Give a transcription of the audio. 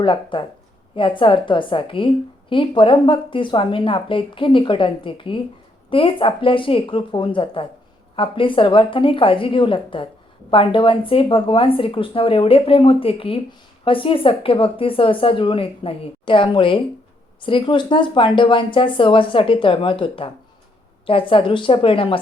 लागतात. याचा अर्थ असा की ही परमभक्ती स्वामींना आपल्या इतकी निकट आणते की तेच आपल्याशी एकरूप होऊन जातात. आपली सर्वार्थाने काळजी घेऊ लागतात. पांडवांचे भगवान श्रीकृष्णावर एवढे प्रेम होते की अशी सख्य भक्ती सहसा जुळून येत नाही. त्यामुळे श्रीकृष्णच पांडवांच्या सहवासासाठी तळमळत होता. त्याचा दृश्य परिणाम.